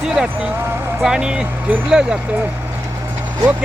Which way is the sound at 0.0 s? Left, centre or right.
Centre.